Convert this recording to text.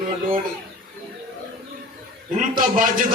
వాడు. ఇంత బాధ్యత.